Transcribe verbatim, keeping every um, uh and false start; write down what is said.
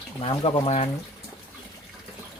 น้ำก็ประมาณ